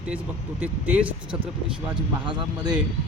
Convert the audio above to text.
तेज बघतो, ते तेज छत्रपती शिवाजी महाराजांमध्ये.